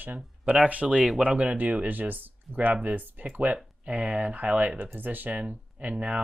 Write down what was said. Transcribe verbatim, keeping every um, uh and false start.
But actually what I'm gonna do is just grab this pick whip and highlight the position. And now